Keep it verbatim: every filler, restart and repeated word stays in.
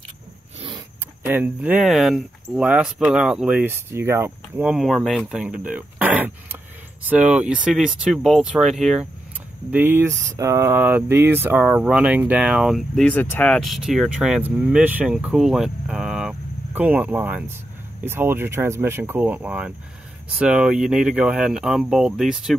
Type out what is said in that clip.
And then, last but not least, you got one more main thing to do. So you see these two bolts right here? These, uh, these are running down, these attach to your transmission coolant, uh, coolant lines. These hold your transmission coolant line. So you need to go ahead and unbolt these two.